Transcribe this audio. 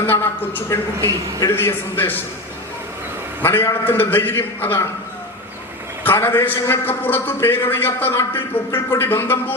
എന്നാണ് ആ കൊച്ചു പെൺകുട്ടി എഴുതിയ സന്ദേശം. മലയാളത്തിന്റെ ധൈര്യം അതാണ്. കാലദേശങ്ങൾക്കപ്പുറത്ത് പേരറിയാത്ത നാട്ടിൽ പൊക്കിൾക്കൊടി ബന്ധം.